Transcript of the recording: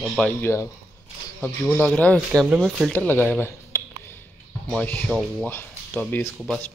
अब भाई जो है अब यूँ लग रहा है कैमरे में फ़िल्टर लगाया हुआ है माशाअल्लाह। तो अभी इसको बस।